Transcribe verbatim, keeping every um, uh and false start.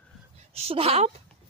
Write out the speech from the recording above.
Snap.